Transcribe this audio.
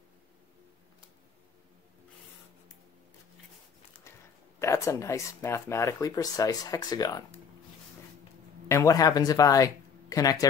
That's a nice mathematically precise hexagon. And what happens if I connect